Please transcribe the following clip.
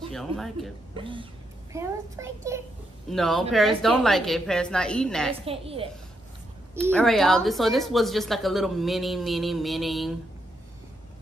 She don't like it. Parents like it? No, Paris don't like it. Paris not eating that. Paris can't eat it. All right, y'all. So this was just like a little mini, mini, mini.